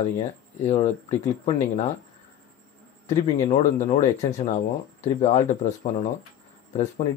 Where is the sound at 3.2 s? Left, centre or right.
Left.